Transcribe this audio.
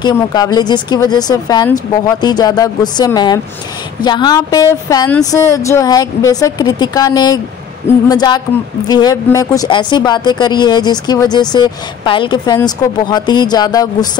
के मुकाबले, जिसकी वजह से फैंस बहुत ही ज़्यादा गुस्से में हैं। यहाँ पे फैंस जो है, बेशक कृतिका ने मजाक बिहेव में कुछ ऐसी बातें करी है जिसकी वजह से पायल के फैंस को बहुत ही ज़्यादा गुस्सा।